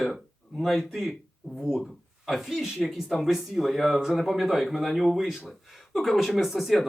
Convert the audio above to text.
Найти воду. Афіші якісь там висіли, я вже не пам'ятаю, як ми на нього вийшли. Ну, коротше, ми з сусідом.